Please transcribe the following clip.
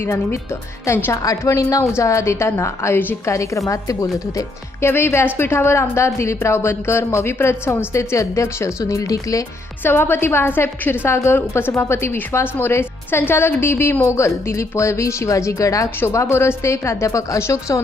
दिनानिमित्त त्यांच्या आठवणींना उजाळा देताना आयोजित कार्यक्रमात ते बोलत होते. यावेळी व्यासपीठावर आमदार दिलीपराव बनकर, मविप्रत संस्थेचे अध्यक्ष सुनील ढिकले, सभापती बाळासाहेब क्षीरसागर, उपसभापती विश्वास मोरे, संचालक DB Mogal, Dilip Valvi, Shivaji Gadakh, Shobha Boraste, प्राध्यापक अशोक.